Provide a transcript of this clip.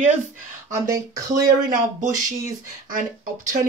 And then clearing out bushes and obtaining.